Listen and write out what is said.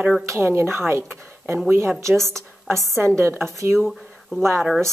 Canyon hike, and we have just ascended a few ladders.